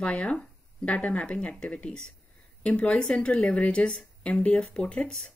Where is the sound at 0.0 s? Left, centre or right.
Centre.